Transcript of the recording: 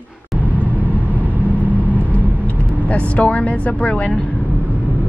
The storm is a-brewing.